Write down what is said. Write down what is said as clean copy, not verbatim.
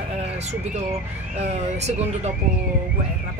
subito secondo dopoguerra.